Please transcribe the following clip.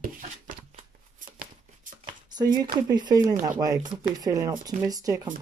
So you could be feeling that way. You could be feeling optimistic. I'm